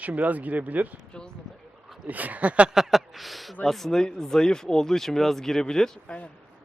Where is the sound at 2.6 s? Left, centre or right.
Centre.